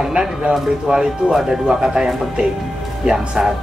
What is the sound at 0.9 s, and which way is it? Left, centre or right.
Speech, centre.